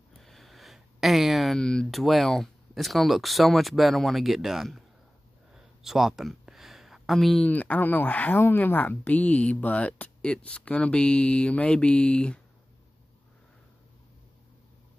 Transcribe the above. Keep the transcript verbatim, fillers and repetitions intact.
And, well, it's gonna look so much better when I get done swapping. I mean, I don't know how long it might be, but it's gonna be maybe